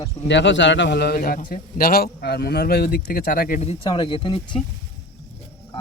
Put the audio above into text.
দেখো চারাটা ভালোভাবে দেখো, দেখাও। আর মনোহর ভাই ওদিক থেকে চারা কেটে দিচ্ছে, আমরা গেঁথে নিচ্ছি।